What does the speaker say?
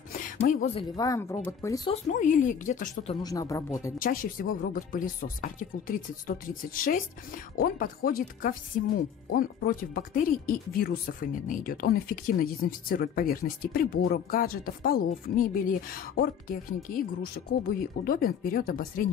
Мы его заливаем в робот-пылесос, ну или где-то что-то нужно обработать. Чаще всего в робот-пылесос. Артикул 30136, он подходит ко всему. Он против бактерий и вирусов именно идет. Он эффективно дезинфицирует поверхности приборов, гаджетов, полов, мебели, оргтехники, игрушек, обуви. Удобен в период обострения.